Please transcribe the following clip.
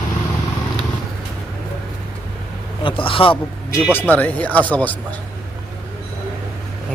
आता हा जे बसणार आहे हे असं बसणार.